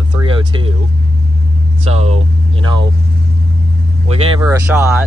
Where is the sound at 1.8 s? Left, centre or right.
Centre.